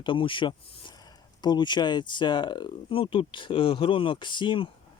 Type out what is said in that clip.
Тому що, виходить, ну, тут гронок 7.